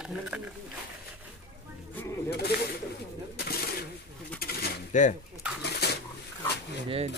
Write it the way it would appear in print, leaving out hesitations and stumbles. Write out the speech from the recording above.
De.